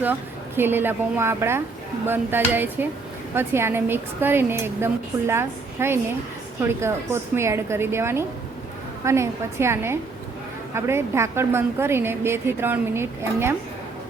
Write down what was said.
ખીલેલા પૌવા આપણા બનતા જાય છે. પછી આને મિક્સ કરીને એકદમ ખુલ્લા થઈને થોડીક કોથમીર એડ કરી દેવાની અને પછી આને આપણે ઢાંકણ બંધ કરીને 2થી 3 મિનિટ એમને એમ.